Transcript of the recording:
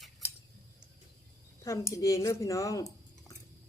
ทำกินเองเด้อพี่น้อง